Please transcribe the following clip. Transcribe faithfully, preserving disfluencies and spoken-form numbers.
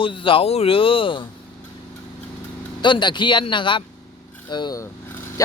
เสาหรือ ต้นตะเคียนนะครับ เออ